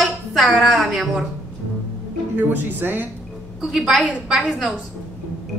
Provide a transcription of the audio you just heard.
Sagrada, mi amor. You hear what she's saying? Cookie, bite his nose.